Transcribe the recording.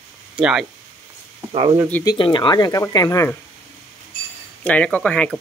Rồi. Rồi bao nhiêu chi tiết nhỏ nhỏ cho các bác em ha. Đây nó có hai cục.